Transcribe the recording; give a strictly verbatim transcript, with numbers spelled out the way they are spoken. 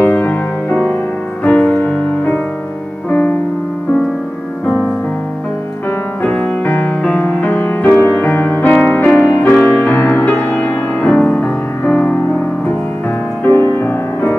(no speech)